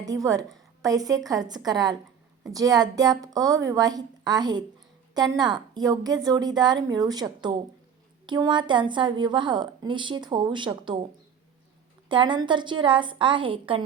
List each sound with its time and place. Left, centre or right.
0.0 s a woman's voice: centre
12.0 s a woman's voice: centre